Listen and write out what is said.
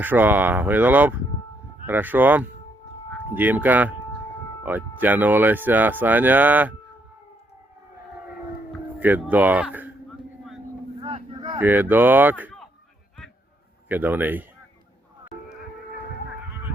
Хорошо, видолоб. Хорошо. Дімка. Оттянулися. Саня. Кидок. Кидок. Кидовний.